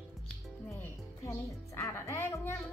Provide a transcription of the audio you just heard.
នេះធានេះស្អាតអត់ទេកុំញ៉ាំ។